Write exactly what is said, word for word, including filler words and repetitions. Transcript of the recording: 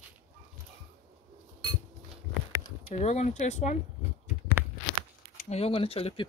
So you're gonna taste one, and you're gonna tell the people.